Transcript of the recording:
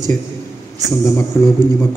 സ്വന്തം മക്കളോ കുഞ്ഞുമക്കളോ.